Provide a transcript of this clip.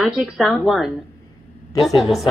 Magic sound 1. This is the